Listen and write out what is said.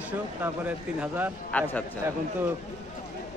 তারপরে 3000। আচ্ছা আচ্ছা। এখন তো।